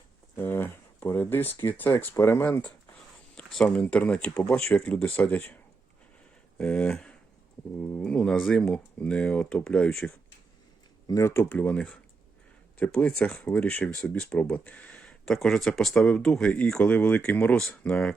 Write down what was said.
По редиски. Це експеримент. Сам в інтернеті побачив, як люди садять ну, на зиму в неотоплюваних теплицях. Вирішив собі спробувати. Також це поставив дуги, і коли великий мороз на